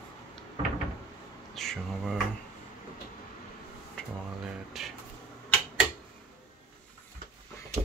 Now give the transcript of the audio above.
Shower, toilet.